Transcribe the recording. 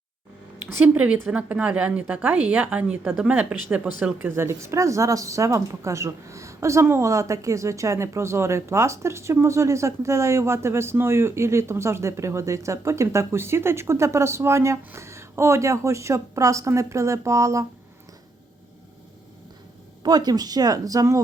Всім привіт! Ви на каналі Аніта К і я Аніта. До мене прийшли посилки з AliExpress, зараз все вам покажу. Ось замовила такий звичайний прозорий пластир, щоб мозолі заклеювати весною і літом завжди пригодиться. Потім таку сіточку для прасування одягу, щоб праска не прилипала. Потім ще замовила.